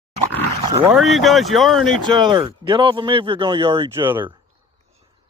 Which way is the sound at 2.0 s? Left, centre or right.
Centre.